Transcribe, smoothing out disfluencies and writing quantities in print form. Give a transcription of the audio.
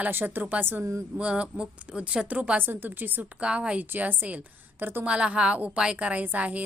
शत्रूपासून तुमची सुटका व्हायची असेल तर तुम्हाला हा उपाय करायचा आहे.